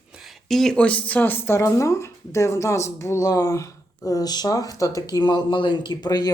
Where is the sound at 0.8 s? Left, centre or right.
Centre.